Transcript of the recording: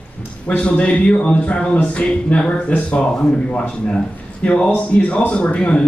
Which will debut on the Travel and Escape Network this fall. I'm going to be watching that. He is also working on a